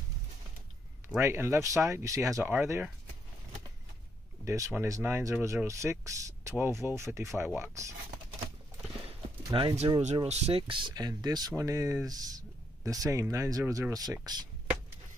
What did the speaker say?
Right and left side, you see it has an R there. This one is 9006, 12 volt, 55 watts. 9006, and this one is the same, 9006.